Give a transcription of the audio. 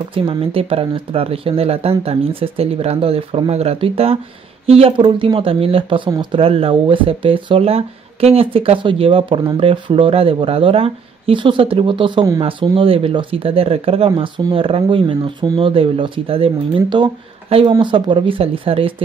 Próximamente para nuestra región de Latam también se esté liberando de forma gratuita. Y ya por último también les paso a mostrar la USP sola, que en este caso lleva por nombre Flora Devoradora, y sus atributos son +1 de velocidad de recarga, +1 de rango y -1 de velocidad de movimiento. Ahí vamos a poder visualizar este.